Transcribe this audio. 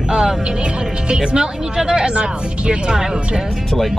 smelling each other, and that's your time to like.